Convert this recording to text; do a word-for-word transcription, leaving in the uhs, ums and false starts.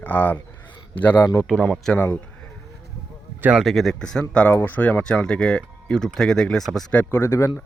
আর যারা নতুন আমার চ্যানেল চ্যানেলটিকে দেখতেছেন, তারা অবশ্যই আমার চ্যানেলটিকে ইউটিউব থেকে দেখলে সাবস্ক্রাইব করে দিবেন।